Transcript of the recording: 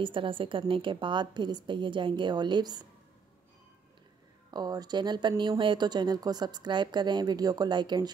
इस तरह से करने के बाद फिर इस पर ये जाएंगे ऑलिव्स। और चैनल पर न्यू है तो चैनल को सब्सक्राइब करें, वीडियो को लाइक एंड।